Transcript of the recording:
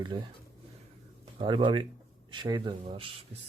Galiba bir shader var. Bir